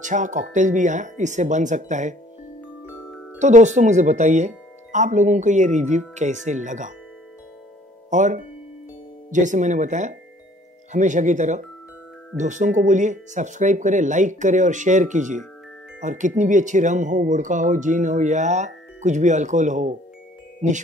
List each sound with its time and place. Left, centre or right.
0.0 s speech: right
3.3 s speech: right
8.1 s speech: right